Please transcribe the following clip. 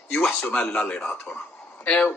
Iyo wax Somaliland la yidhaha toona.